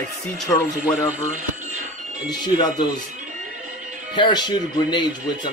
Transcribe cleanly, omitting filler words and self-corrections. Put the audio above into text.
Like sea turtles or whatever. And you shoot out those parachuted grenades, which